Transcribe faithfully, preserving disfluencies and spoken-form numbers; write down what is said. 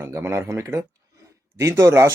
గమనార్హం ఇక్కడ. దీంతో రాష్ట్ర.